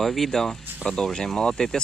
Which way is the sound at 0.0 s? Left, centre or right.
Centre.